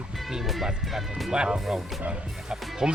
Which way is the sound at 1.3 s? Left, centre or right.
Centre.